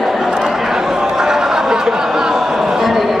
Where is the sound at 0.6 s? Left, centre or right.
Centre.